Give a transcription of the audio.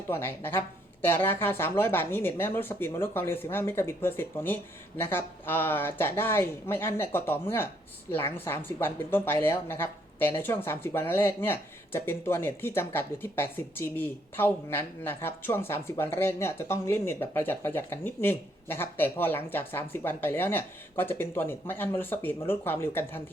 ตัวไหนนะครับ แต่ราคา 300 บาทนี้เน็ตไม่อั้นลด speed มาลดความเร็ว 15 เมกะบิต per sec ตัวนี้นะครับ จะได้ไม่อั้นเนี่ยก็ต่อเมื่อหลัง 30 วันเป็นต้นไปแล้วนะครับ แต่ในช่วง 30 วันแรกเนี่ยจะเป็นตัวเน็ตที่จำกัดอยู่ที่ 80 GB เท่านั้นนะครับ ช่วง 30 วันแรกเนี่ยจะต้องเล่นเน็ตแบบประหยัดประหยัดกันนิดนึงนะครับ แต่พอหลังจาก 30 วันไปแล้วเนี่ยก็จะเป็นตัวเน็ตไม่อั้นมาลด speed มาลดความเร็วกันทันที